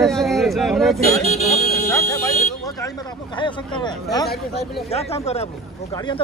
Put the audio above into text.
वो गाड़ी में आप लोग काहे ऐसा कर रहे हैं? क्या काम कर रहे हैं आप लोग? वो गाड़ी अंदर।